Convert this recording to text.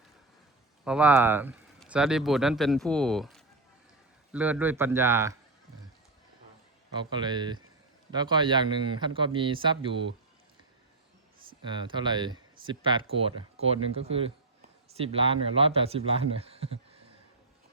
เพราะว่าสารีบุตรนั้นเป็นผู้ เลิศด้วยปัญญา เขาก็เลย แล้วก็อย่างหนึ่งท่านก็มีทรัพย์อยู่ เท่าไหร่18 โกดโกดหนึ่งก็คือ10 ล้านกับ180 ล้านนะ